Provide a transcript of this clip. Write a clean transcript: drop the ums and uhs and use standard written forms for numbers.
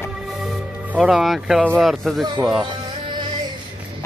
Ora manca la parte di qua.